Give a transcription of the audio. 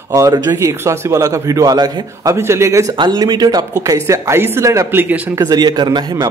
और जो है कि 180 वाला का वीडियो अलग है। अभी चलिए गाइस अनलिमिटेड आपको कैसे आइसलैंड एप्लीकेशन के जरिए करना है मैं।